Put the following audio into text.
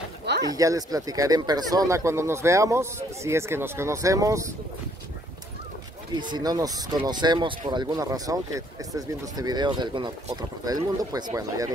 Y ya les platicaré en persona cuando nos veamos, si es que nos conocemos. Y si no nos conocemos por alguna razón, que estés viendo este video de alguna otra parte del mundo, pues bueno, ya ni